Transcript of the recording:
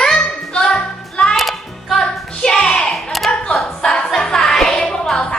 กดไลค์ กดแชร์ แล้วก็กด Subscribe ให้พวกเรา